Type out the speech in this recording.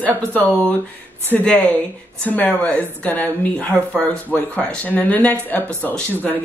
Episode today, Tamera is gonna meet her first boy crush, and then the next episode she's gonna